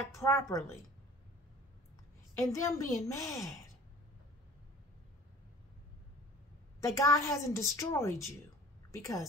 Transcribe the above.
Properly. And them being mad that God hasn't destroyed you because